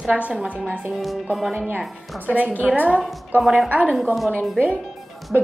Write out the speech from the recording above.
Instruction masing-masing komponennya. Kira-kira komponen A dan komponen B.